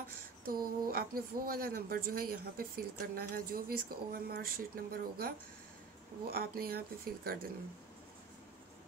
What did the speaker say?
तो आपने वो वाला नंबर जो है यहाँ पे फिल करना है। जो भी इसका OMR sheet number होगा वो आपने यहाँ पे फिल कर देना।